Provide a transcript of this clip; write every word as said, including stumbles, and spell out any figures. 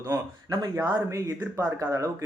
நம்ம யாருமே எதிர்பார்க்காத அளவுக்கு.